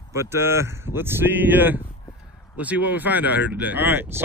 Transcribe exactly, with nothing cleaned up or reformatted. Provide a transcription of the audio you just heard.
But uh, let's see, uh, let's see what we find out here today. All right. So.